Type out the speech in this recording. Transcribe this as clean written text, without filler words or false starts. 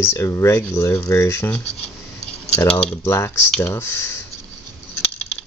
Is a regular version, that all the black stuff.